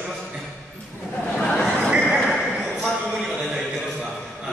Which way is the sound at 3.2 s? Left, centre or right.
Centre.